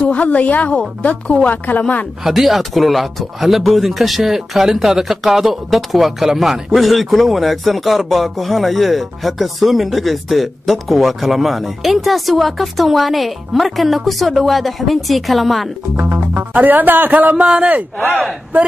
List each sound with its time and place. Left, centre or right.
0.1 s a woman's voice: left
2.2 s speech: centre
16.0 s music: right
16.5 s a man's voice: right
17.5 s speech: centre